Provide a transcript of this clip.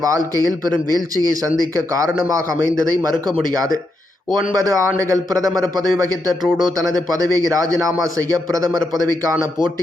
வாழ்க்கையில் பெரும் வீழ்ச்சியை சந்திக்க காரணமாக அமைந்ததை மறுக்க முடியாது. 9 ஆண்டுகள் பிரதமர் பதவி வகித்த ட்ரூடோ தனது பதவியை ராஜினாமா செய்ய பிரதமர் பதவிக்கான போட்டி.